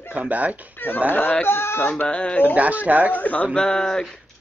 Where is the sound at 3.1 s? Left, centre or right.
Left.